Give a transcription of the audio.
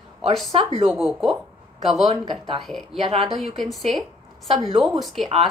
और सब लोगों को गवर्न करता है, या rather you can say सब लोग उसके।